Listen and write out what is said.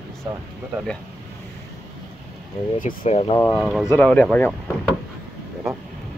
Rất là đẹp. Đấy, chiếc xe nó còn rất là đẹp anh ạ. Đẹp lắm.